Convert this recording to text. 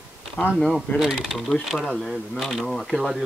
Ah, não, peraí, são dois paralelos. Não, não, aquele lá de